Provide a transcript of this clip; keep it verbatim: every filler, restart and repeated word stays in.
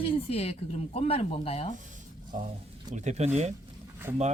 콜린스의 그 그럼 꽃말은 뭔가요? 아, 우리 대표님 꽃말.